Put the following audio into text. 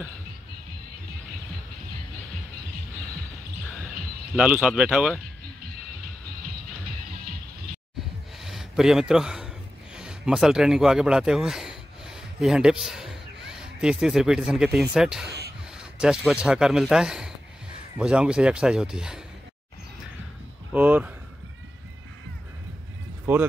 लालू साथ बैठा हुआ है। प्रिय मित्रों, मसल ट्रेनिंग को आगे बढ़ाते हुए ये हैं डिप्स, 30-30 रिपीटेशन के 3 सेट। चेस्ट को अच्छा आकार मिलता है, भुजाओं की सही एक्सरसाइज होती है। और फोर्थ।